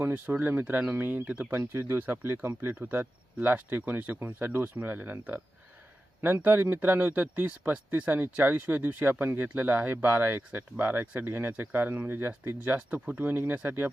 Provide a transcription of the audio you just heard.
19 सोडलं मित्रांनो मी, तिथं 25 दिवस आपले कंप्लीट होतात लास्ट 19-19चा डोस मिळाल्यानंतर. नंतर मित्रांनो, इथं 30, 35 आणि 40व्या दिवशी आपण घेतलेलं आहे 12-61. 12-61 घेण्याचे कारण म्हणजे जास्तीत जास्त फुटवे निघण्यासाठी.